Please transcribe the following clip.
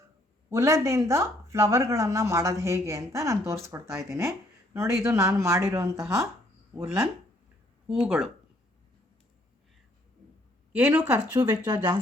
ಉಲ್ಲನ್ನಿಂದ ಫ್ಲವರ್ಗಳನ್ನು ಮಾಡೋದು ಹೇಗೆ ಅಂತ ನಾನು ತೋರಿಸ್ಕೊಡ್ತಾ ಇದ್ದೀನಿ. ನೋಡಿ, ಇದು ನಾನು ಮಾಡಿರುವಂತಹ ಉಲ್ಲನ್ ಹೂಗಳು. ಏನು ಖರ್ಚು ವೆಚ್ಚ ಜಾಸ್ತಿ.